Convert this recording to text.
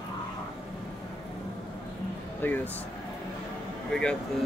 Look at this. We got the